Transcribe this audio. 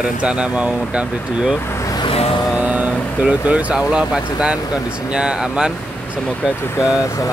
Rencana mau rekam video. Dulur-dulur, insya Allah Pacitan kondisinya aman. Semoga juga.